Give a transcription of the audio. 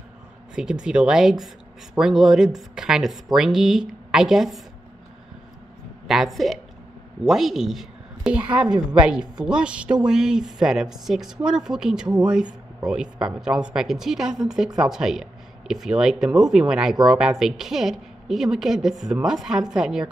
So you can see the legs, spring-loaded, kind of springy, I guess. That's it. Whitey. They have everybody flushed away set of 6 wonderful looking toys released by McDonald's back in 2006, I'll tell you. If you like the movie When I Grow Up as a Kid, you can look at this is a must-have set in your